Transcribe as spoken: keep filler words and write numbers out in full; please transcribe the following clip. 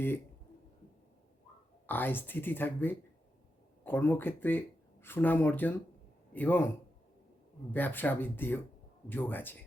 আয় স্থিতি থাকবে, কর্মক্ষেত্রে সুনাম অর্জন এবং ব্যবসা বৃদ্ধি যোগ আছে।